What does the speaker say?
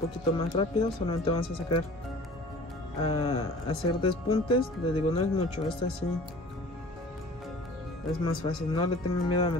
Poquito más rápido, solamente vamos a sacar a hacer despuntes. Les digo, no es mucho, esta sí es más fácil, no le tengan miedo a